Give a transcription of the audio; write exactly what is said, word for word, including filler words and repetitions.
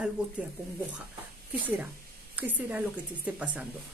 Algo te acongoja. ¿Qué será? ¿Qué será lo que te esté pasando?